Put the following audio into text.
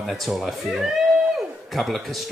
And that's all I feel. Couple of